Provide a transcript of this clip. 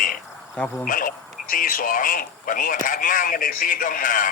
ครับผม มันออก42บัดงวดถัดมามันได้4กับ5